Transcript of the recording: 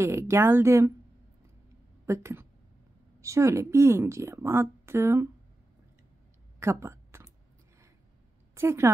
Geldim. Bakın. Şöyle birinciye battım. Kapattım. Tekrar.